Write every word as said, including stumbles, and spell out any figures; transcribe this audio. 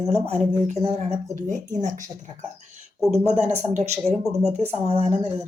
അനുഭവിക്കുന്നവരാണ് പൊതുവെ ഈ നക്ഷത്രക്കാർ. കുടുംബ ധനസംരക്ഷകരും കുടുംബത്തിൽ സമാധാനം നിലനിർത്തും.